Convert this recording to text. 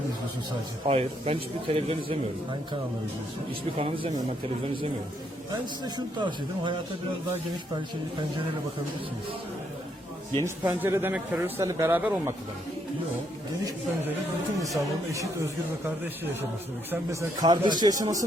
İzliyorsun sadece? Hayır, ben hiçbir televizyon izlemiyorum. Hangi kanalları izliyorsun? Hiçbir kanal izlemiyorum, ben televizyon izlemiyorum. Ben size şunu tavsiye ederim. Hayata biraz daha geniş pencereyle bakabilirsiniz. Geniş pencere demek teröristlerle beraber olmak demek. Yok. Geniş bir pencere bütün insanların eşit, özgür ve kardeşçe yaşaması demek. Sen mesela Kardeş yaşaması.